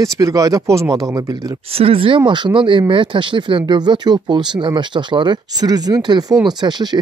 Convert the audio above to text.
Heç bir qayda pozmadığını bildirib. Sürücüyə maşından enməyə təklif edən Dövlət Yol Polisinin əməkdaşları sürücünün telefonla çəkiliş.